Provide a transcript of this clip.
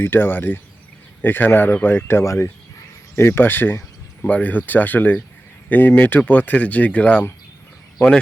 দুইটা বাড়ি, এখানে আরো কয়েকটা বাড়ি, এই পাশে বাড়ি হচ্ছে। আসলে এই মেঠো পথের যে গ্রাম অনেক।